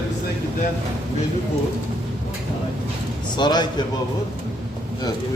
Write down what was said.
Bize giden menü bu. Saray kebabı. Evet.